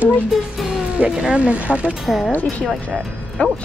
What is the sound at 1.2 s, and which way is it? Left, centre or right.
Speech, right.